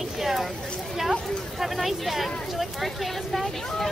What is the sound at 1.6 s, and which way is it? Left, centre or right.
Speech, centre.